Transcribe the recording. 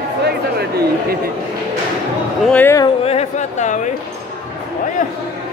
Foi, Saladinho. Um erro é fatal, hein? Olha.